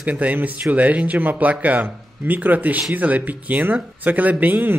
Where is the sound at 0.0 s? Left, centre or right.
Right.